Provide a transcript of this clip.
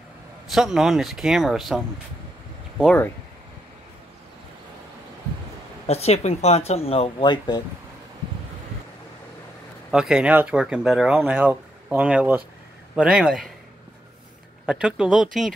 Something on this camera or something. It's blurry. Let's see if we can find something to wipe it. Okay, now it's working better. I don't know how long that was. But anyway, I took the little teeny